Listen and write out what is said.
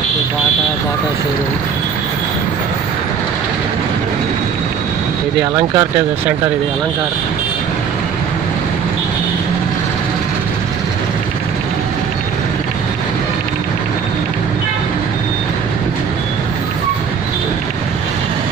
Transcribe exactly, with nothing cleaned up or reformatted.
Bata Bata showroom. ఇది Alankar centre. ఇది అలంకార్.